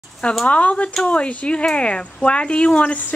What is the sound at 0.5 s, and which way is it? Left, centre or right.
Speech, left.